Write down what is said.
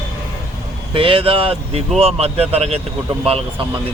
పేద దిగువ మధ్య తరగతి కుటుంబాలకు సంబంధించి.